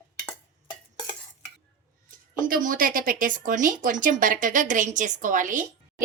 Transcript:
ఇంకా మూత అయితే పెట్టేసుకొని కొంచెం బరకగా గ్రైండ్ చేసుకోవాలి.